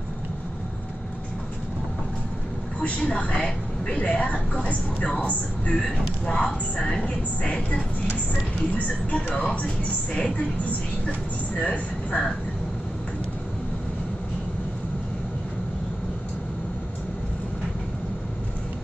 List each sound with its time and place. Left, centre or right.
2.8 s a woman's voice: left
5.8 s a woman's voice: left